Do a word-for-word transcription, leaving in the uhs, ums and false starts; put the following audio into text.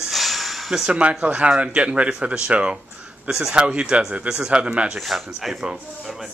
Mister Michael Harren getting ready for the show. This is how he does it. This is how the magic happens, people.